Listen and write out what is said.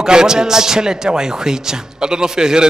Ka bolela tšhelete wa e hwetša. I don't know if you're hearing.